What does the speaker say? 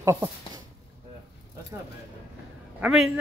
Yeah, that's not bad. I mean,